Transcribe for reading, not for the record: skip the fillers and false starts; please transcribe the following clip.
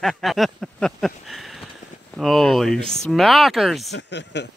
Holy smackers.